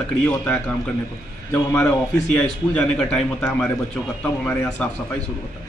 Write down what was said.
सक्रिय होता है काम करने को। जब हमारा ऑफिस या स्कूल जाने का टाइम होता है हमारे बच्चों का, तब हमारे यहाँ साफ़ सफाई शुरू होता है।